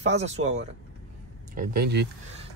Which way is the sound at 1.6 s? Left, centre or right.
Right.